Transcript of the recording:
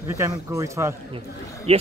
We can go it well. Yes.